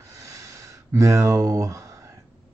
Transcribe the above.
Now,